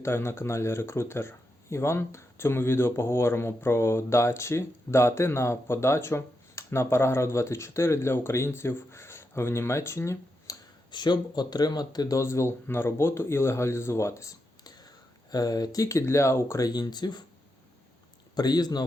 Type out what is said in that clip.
Вітаю на каналі Рекрутер Іван. В цьому відео поговоримо про дати на подачу на параграф 24 для українців в Німеччині, щоб отримати дозвіл на роботу і легалізуватись. Тільки для українців приїзд на